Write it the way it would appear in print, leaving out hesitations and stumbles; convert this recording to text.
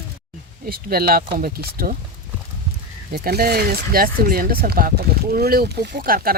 ಇಷ್ಟು ಬೆಲ್ಲ ಹಾಕ್ಕೊಬೇಕು. ಇಷ್ಟು ಬೇಕಂದರೆ ಜಾಸ್ತಿ ಹುಳಿ ಅಂದರೆ ಸ್ವಲ್ಪ ಹಾಕ್ಕೋಬೇಕು. ಹುಳಿ, ಉಪ್ಪು ಉಪ್ಪು, ಖಾರ ಖಾರ.